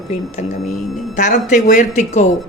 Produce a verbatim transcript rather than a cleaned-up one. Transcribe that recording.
தங்கமே. தரத்தை உயர்த்திக்கோ.